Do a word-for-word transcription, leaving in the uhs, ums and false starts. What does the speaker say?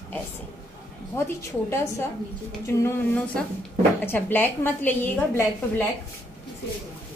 ऐसे बहुत ही छोटा सा चुन्नू मुन्नू सा। अच्छा, ब्लैक मत लीजिएगा, ब्लैक पे ब्लैक।